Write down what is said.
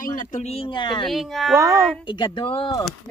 Na tulingan. Tulingan. Wow. Igado.